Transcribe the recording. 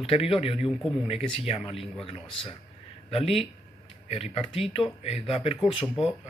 Territorio di un comune che si chiama Linguaglossa. Da lì è ripartito ed ha percorso un po'